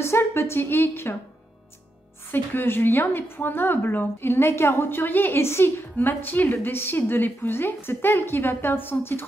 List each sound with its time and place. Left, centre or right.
0.0 s a woman's voice: left
2.3 s a woman's voice: left
5.9 s a woman's voice: left